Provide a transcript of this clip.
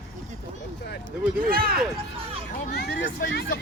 Диви, диви, стой. Рома, убери свою.